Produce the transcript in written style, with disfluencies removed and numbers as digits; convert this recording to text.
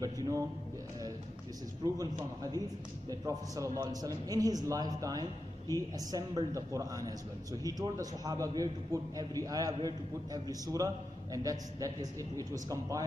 But you know, this is proven from hadith that Prophet ﷺ in his lifetime, he assembled the Quran as well. So he told the Sahaba where to put every ayah, where to put every surah, and that is it. It was compiled.